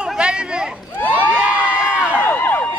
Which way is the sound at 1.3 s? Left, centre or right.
Right.